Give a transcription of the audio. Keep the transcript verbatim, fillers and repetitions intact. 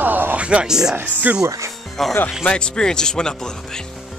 Oh, nice. Yes. Good work. All right. Uh, my experience just went up a little bit.